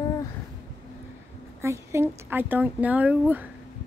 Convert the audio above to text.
I think, I don't know.